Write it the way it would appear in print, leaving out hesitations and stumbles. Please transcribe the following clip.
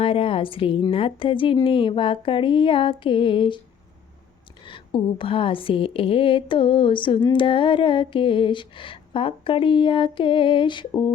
મારા શ્રીનાથજીને વાકડિયા કેશ. ઊભા છે એ તો સુંદર કેશ, વાકડિયા કેશ.